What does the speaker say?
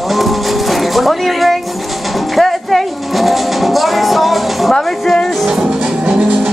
Onion rings, courtesy, Morrison's.